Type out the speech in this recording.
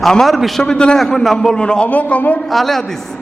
আমার বিশ্ববিদ্যালয়ে এখন নাম বলবো না, অমুক অমুক আহলে হাদিস।